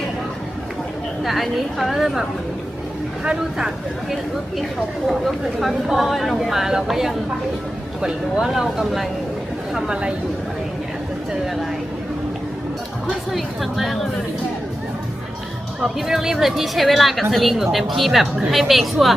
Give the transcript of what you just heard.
แต่อันนี้เขาก็จะแบบเหมือนถ้าดูจากที่เมื่อกี้เขาพูดก็คือค่อยๆลงมาเราก็ยังเหมือนรู้ว่าเรากำลังทำอะไรอยู่อะไรอย่างเงี้ยจะเจออะไร ขึ้นสลิงครั้งแรกเลยพอพี่ไม่ต้องรีบเลยพี่ใช้เวลากับสลิงหนูเต็มที่แบบให้ make sure.